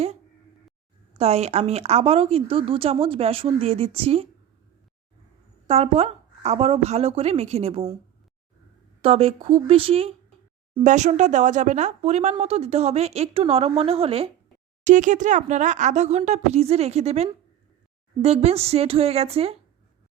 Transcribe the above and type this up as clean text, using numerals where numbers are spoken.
তাই আমি আবারও কিন্তু 2 চামচ বেসন দিয়ে দিচ্ছি। তারপর আবারও ভালো করে মেখে নেব। তবে খুব বেশি বেসনটা দেওয়া যাবে না, পরিমাণ মতো দিতে হবে। একটু নরম মনে হলে সেক্ষেত্রে আপনারা আধা ঘন্টা ফ্রিজে রেখে দেবেন, দেখবেন সেট হয়ে গেছে।